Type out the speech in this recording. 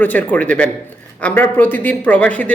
প্রচার করে দেবেন। আমরা প্রতিদিন প্রবাসীদের।